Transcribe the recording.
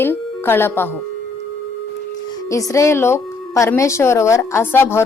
कळप आहो. इस्रायल लोक परमेश्वरवर असा.